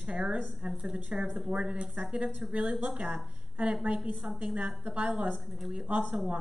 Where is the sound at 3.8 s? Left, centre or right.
Right.